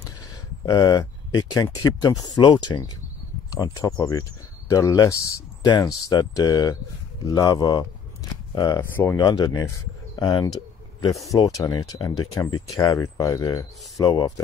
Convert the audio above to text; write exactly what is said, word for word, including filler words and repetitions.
Uh, it can keep them floating on top of it. They're less dense than the lava uh, flowing underneath, and they float on it and they can be carried by the flow of the.